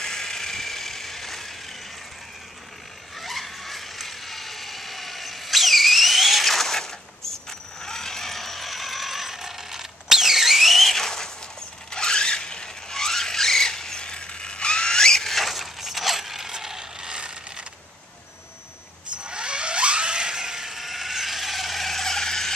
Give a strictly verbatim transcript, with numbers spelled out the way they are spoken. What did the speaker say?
(no speech)